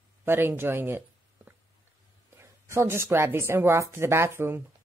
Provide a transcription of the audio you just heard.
But enjoying it. So I'll just grab these and we're off to the bathroom.